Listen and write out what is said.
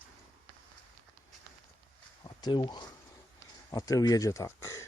A tył jedzie tak.